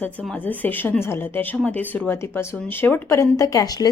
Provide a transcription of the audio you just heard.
माझं सेशन झालं. त्याच्यामध्ये सुरुवातीपासून शेवटपर्यंत कॅशलेस.